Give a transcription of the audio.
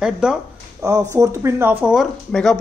At the fourth pin of our Mega.